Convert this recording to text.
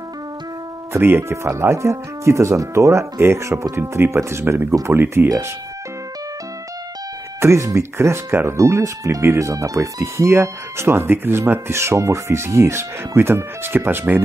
Τρία κεφαλάκια κοίταζαν τώρα έξω από την τρύπα της μερμηγκοπολιτείας. Τρεις μικρές καρδούλες πλημμύριζαν από ευτυχία στο αντίκρισμα της όμορφης γης που ήταν σκεπασμένη.